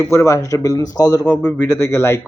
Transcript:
করে পাশে balloon call করবে, ভিডিও থেকে লাইক।